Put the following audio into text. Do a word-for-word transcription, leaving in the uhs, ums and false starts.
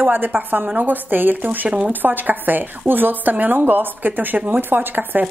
O Eau de Parfum eu não gostei, ele tem um cheiro muito forte de café. Os outros também eu não gosto, porque ele tem um cheiro muito forte de café.